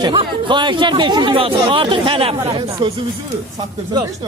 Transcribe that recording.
Xahişlər 5 ildir yazılır. Artıq tələbdir. Sözünüzü çatdırsın.